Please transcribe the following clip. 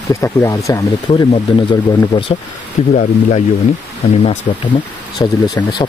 त्यस्ता कुराहरू चाहिँ हामीले थोरै मध्यनजर गर्नुपर्छ। ती कुराहरू मिलाइयो भने हामी मासभट्टमा सजिलैसँग।